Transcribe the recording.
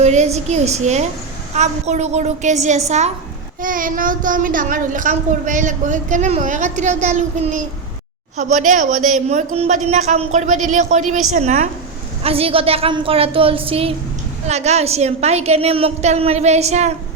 আজি কি হৈছে? কাম কৰোঁ কৰোঁ কেজি আছা। এনেওতো আমি ডাঙৰ হ'লে কাম কৰিবাই লাগব, সেইকাৰণে ময়ে কাটি দিওঁ দে আলুখিনি। হ'ব দে, হ'ব দে, মই কোনোবা দিনা কাম কৰিব দিলে কৰি পাইছা না? আজি গোটেই কাম কৰাটো অলচি লগা হৈছে হেম্পা, সেইকাৰণে মোক তেল মাৰিব আহিছা।